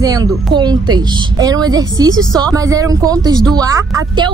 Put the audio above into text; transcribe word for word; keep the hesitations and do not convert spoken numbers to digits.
Fazendo contas. Era um exercício só, mas eram contas do A até o